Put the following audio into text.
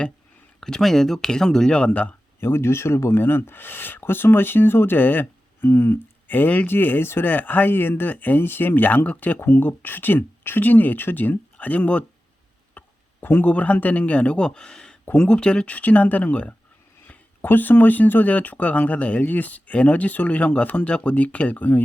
그렇지만 얘도 계속 늘려간다. 여기 뉴스를 보면은 코스모 신소재 LG 에솔의 하이엔드 NCM 양극재 공급 추진이에요. 추진. 아직 뭐 공급을 한다는 게 아니고 공급제를 추진한다는 거예요. 코스모 신소재가 주가 강세다. LG 에너지 솔루션과 손잡고 니켈.